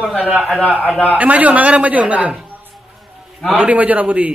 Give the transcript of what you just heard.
Ada. Maju, nagara maju, maju. Abudi maju, Abudi.